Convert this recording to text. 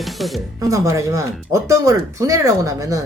풀어줘요. 항상 말하지만 어떤 거를 분해를 하고 나면은.